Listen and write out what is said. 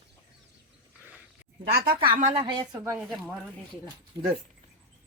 जाता कामाला आहे सुभाष, मरू दे तिला. धर.